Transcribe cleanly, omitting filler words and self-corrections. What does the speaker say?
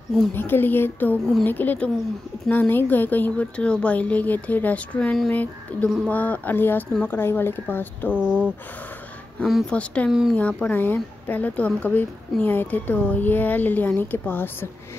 घूमने के लिए। तो घूमने के लिए तो इतना नहीं गए कहीं पर, तो भाई ले गए थे रेस्टोरेंट में दुम्बा अलियास दुम्बा कढ़ाई वाले के पास। तो हम फर्स्ट टाइम यहाँ पर आए हैं, पहले तो हम कभी नहीं आए थे। तो ये है ललियानी के पास।